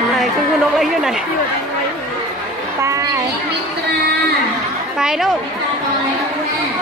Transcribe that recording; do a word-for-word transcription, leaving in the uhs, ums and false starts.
ไหนคุณคุณนกเล็กอยู่ไหน ไป มิตรา ไปลูก มิตราปออะไรคะคุณแม่